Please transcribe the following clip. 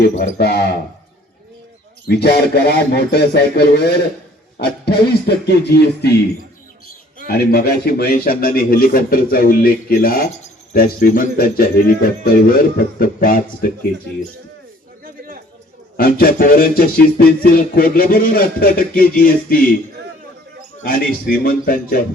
भरता. विचार करा, मोटरसायकलवर 28% जीएसटी आणि मगाशी महेश अण्णांनी हेलिकॉप्टरचा उल्लेख केला, त्या श्रीमंतांच्या हेलिकॉप्टरवर फक्त 5% जीएसटी. आमच्या पोरांच्या शीस पेन्सिल खोड रबरवर 18% जीएसटी आणि श्रीमंतांच्या.